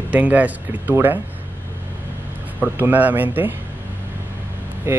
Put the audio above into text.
Tenga escritura, afortunadamente.